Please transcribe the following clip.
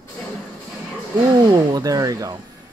Ooh, there we go.